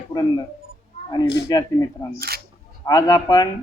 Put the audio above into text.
वृंद आणि विद्यार्थी मित्रांनो, आज आपण.